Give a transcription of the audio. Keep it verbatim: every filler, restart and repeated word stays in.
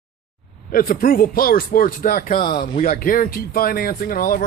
It's Approval Power Sports dot com. We got guaranteed financing on all of our